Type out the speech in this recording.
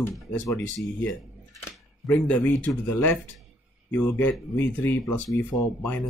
That's what you see here. Bring the V2 to the left, you will get V3 plus V4 minus